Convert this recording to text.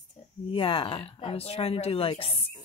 Yeah, I was trying to do like